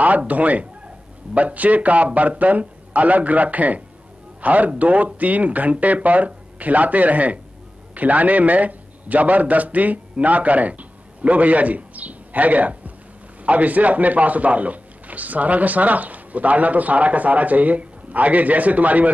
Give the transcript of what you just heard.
हाथ धोएं, बच्चे का बर्तन अलग रखें, हर 2-3 घंटे पर खिलाते रहें, खिलाने में जबरदस्ती ना करें। लो भैया जी, है गया। अब इसे अपने पास उतार लो। सारा का सारा? उतारना तो सारा का सारा चाहिए, आगे जैसे तुम्हारी मर्जी।